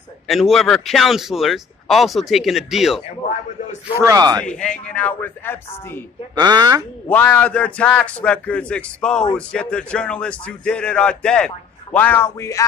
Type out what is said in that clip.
And whoever counselors also taking a deal. And why were those Fraud. Royalty hanging out with Epstein? Huh? Why are their tax records exposed, yet the journalists who did it are dead? Why aren't we